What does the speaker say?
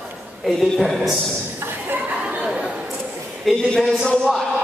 It depends. It depends on what?